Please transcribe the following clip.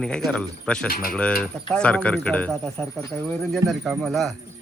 काय कराल प्रशासनाकडं, आता काय मागणी सरकारकडं? करता? आता सरकार काय वैरण देणार का आम्हाला?